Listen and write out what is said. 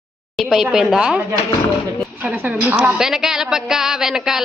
అయిపోయిందా? వెనకాల పక్క వెనకాల.